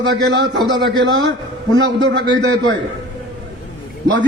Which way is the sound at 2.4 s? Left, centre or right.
Right.